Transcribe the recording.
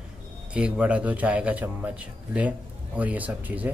1/2 चाय का चम्मच लें और ये सब चीज़ें।